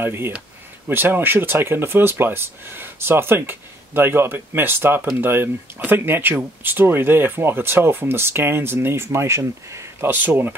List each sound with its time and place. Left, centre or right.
0.0 s speech: right
10.0 s speech: right